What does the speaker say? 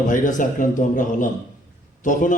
ভাইরাসে আক্রান্ত আমরা হলাম, তখন।